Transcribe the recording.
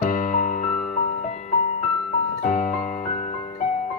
(no speech)